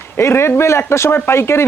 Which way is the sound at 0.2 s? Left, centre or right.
Left.